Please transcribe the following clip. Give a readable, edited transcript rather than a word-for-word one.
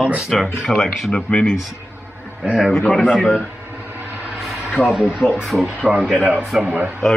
Monster collection of minis. Yeah, we've got another cardboard box full to try and get out somewhere. Oh.